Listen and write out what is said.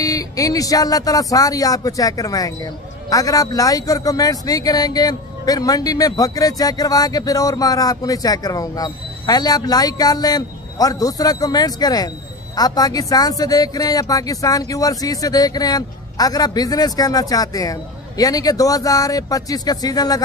इंशाअल्लाह ताला सारी आपको चेक करवाएंगे। अगर आप लाइक और कमेंट्स नहीं करेंगे फिर मंडी में बकरे चेक करवा के फिर और मारा आपको नहीं चेक करवाऊंगा। पहले आप लाइक कर लें और दूसरा कमेंट्स करें। आप पाकिस्तान से देख रहे हैं या पाकिस्तान की ओवरसीज से देख रहे हैं, अगर आप बिजनेस करना चाहते हैं यानी कि 2025 का सीजन लगा।